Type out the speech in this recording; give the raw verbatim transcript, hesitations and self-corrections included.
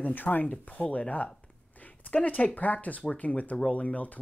Than trying to pull it up. It's going to take practice working with the rolling mill to